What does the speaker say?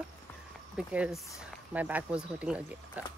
because my back was hurting again.